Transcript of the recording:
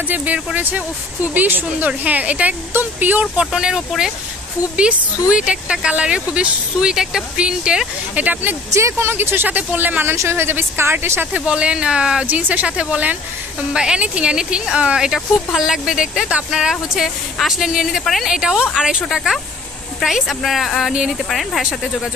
যে বের করেছে, উফ খুবই সুন্দর। হ্যাঁ, এটা একদম পিওর কটনের ওপরে, খুবই সুইট একটা কালারের, খুবই সুইট একটা প্রিন্টের। এটা আপনি যে কোনো কিছুর সাথে পরলে মানানসই হয়ে যাবে, স্কার্টের সাথে বলেন, জিন্সের সাথে বলেন, বা এনিথিং, এটা খুব ভালো লাগবে দেখতে। তো আপনারা হচ্ছে আসলে নিয়ে নিতে পারেন। এটাও 250 টাকা প্রাইস, আপনারা নিয়ে নিতে পারেন ভাইয়ের সাথে যোগাযোগ।